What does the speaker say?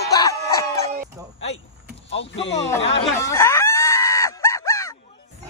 Hey, okay. Come on.